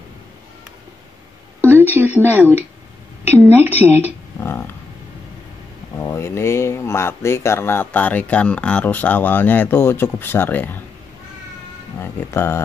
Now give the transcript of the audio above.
Bluetooth mode. Connected. Nah. Oh, ini mati karena tarikan arus awalnya itu cukup besar ya. Nah, kita